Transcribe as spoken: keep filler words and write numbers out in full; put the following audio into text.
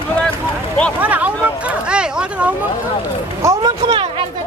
Mana ovmonqa, ey, oldin ovmonqa. Ovmonqa.